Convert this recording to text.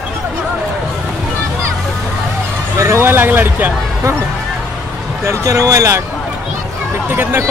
रोवे लाग लड़कियां, लड़कियां रोवे लाग। मिट्टी कितना।